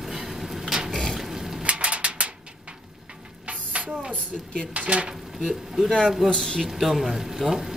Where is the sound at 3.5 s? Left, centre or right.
Right.